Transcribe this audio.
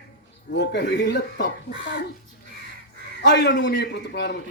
ఒకవేళ తప్పు కావచ్చు. అయినను నీ ప్రతి ప్రాణము.